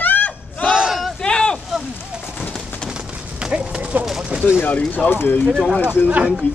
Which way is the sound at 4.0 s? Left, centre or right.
Centre.